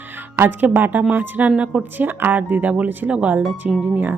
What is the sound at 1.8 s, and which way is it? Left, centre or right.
Speech, right.